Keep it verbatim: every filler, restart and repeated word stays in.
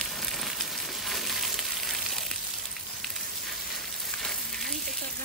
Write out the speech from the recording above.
Ayan,